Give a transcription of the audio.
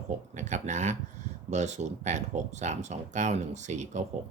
6นะครับนะ เบอร์ 0863291496